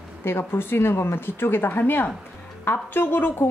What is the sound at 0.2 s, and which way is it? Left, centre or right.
Speech, left.